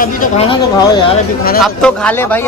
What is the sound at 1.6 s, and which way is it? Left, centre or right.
Speech, centre.